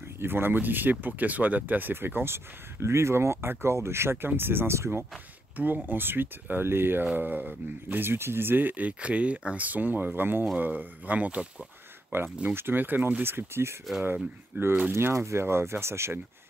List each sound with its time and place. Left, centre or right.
0.2 s speech: right
5.6 s speech: right
12.1 s speech: right